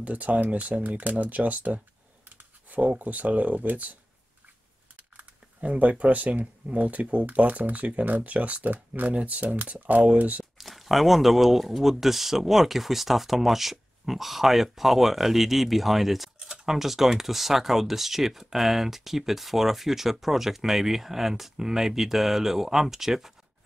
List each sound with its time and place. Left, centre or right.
0.0 s speech: right
2.2 s clicking: right
3.0 s speech: right
10.6 s speech: centre
16.3 s speech: centre